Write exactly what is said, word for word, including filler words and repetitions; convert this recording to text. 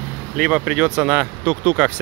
Либо придется на тук-туках.